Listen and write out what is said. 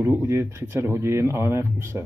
Budu udit 30 hodin, ale ne v kuse.